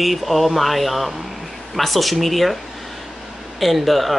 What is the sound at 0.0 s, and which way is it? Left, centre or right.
Speech, centre.